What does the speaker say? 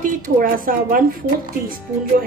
थोड़ा सा 1/4 टीस्पून जो है।